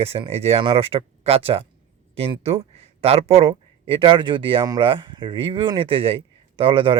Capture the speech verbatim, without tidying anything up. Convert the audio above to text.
গেছেন, এই যে আনারসটা কাঁচা, কিন্তু তারপরও এটার যদি আমরা রিভিউ নিতে যাই তাহলে ধরেন।